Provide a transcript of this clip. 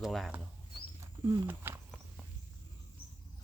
ต้องล้างเนาะ อืม